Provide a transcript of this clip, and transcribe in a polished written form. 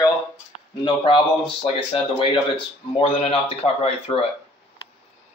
No problems. Like I said, the weight of it's more than enough to cut right through it.